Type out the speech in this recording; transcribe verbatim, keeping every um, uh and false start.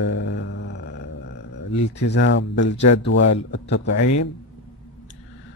الالتزام بالجدول التطعيم.